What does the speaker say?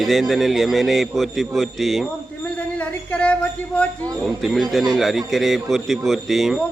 இதயந்தனில் எமனே போற்றி போற்றி. ஓம் திமிழ்தனில் அரிக்கரே போற்றி போற்றி. ஓம் திமிழ்தனில் அரிக்கரே போற்றி போற்றி. ஓம்.